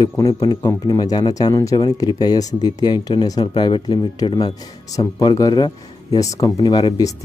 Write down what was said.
कुनै पनि कम्पनीमा जान चाहनुहुन्छ भने कृपया यस द्वितीय इन्टरनेसनल प्राइभेट लिमिटेडमा सम्पर्क गरेर यस कम्पनीबारे विस्तृत।